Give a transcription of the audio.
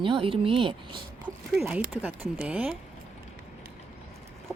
이름이 퍼플 라이트 같은데.